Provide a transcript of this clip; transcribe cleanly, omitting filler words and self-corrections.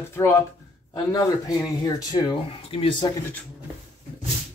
Throw up another painting here too. Give me a second to.